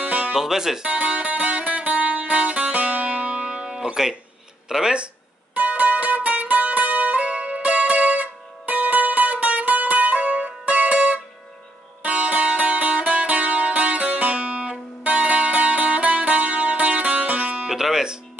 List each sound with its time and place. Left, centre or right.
0.0 s music: right
0.3 s speech: centre
0.8 s music: right; by 4.2 s centre
4.6 s speech: centre
4.9 s a sound: right
5.6 s music: right
17.6 s music: centre